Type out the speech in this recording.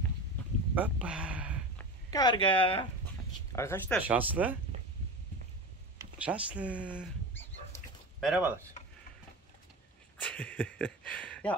Hoppa. Karga. Arkadaşlar. Şanslı. Şanslı. Merhabalar. Ya.